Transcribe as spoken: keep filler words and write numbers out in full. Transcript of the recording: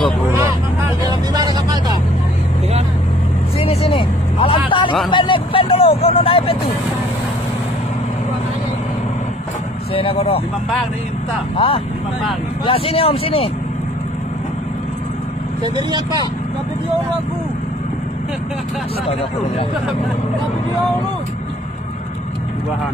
Di mana kapal ta? Sini sini. Alam tali pen pen dulu, kono naik petu. Sini kono. Di Mambang nih inta. Hah? Di Mambang. Ya sini Om, sini. Sendirian Pak. Tapi video aku. Astagfirullah. Tapi video lu. Bahan.